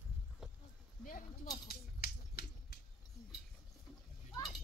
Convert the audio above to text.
بیا تو.